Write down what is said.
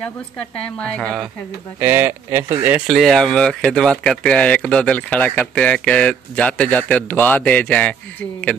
जब उसका टाइम आएगा तो फिर ज़िबा। इसलिए हम खिदमत करते हैं, एक दो दिन खड़ा करते हैं कि जाते जाते दुआ दे जाएं कि।